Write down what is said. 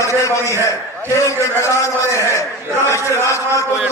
सड़कें बनी है, खेल के मैदान बने हैं, राष्ट्रीय राजमार्ग को।